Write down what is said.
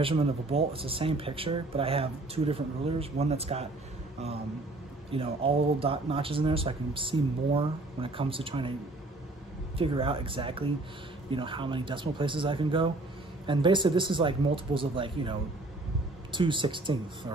Measurement of a bolt, it's the same picture, but I have two different rulers. One that's got, you know, all little dot notches in there so I can see more when it comes to trying to figure out exactly, you know, how many decimal places I can go. And basically this is like multiples of like, you know, 2/16